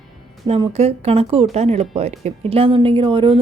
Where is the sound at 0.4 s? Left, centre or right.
Centre.